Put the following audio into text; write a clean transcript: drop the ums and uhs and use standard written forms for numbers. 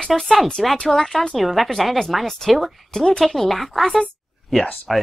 No sense. You add 2 electrons and you represent it as -2? Didn't you take any math classes? Yes, I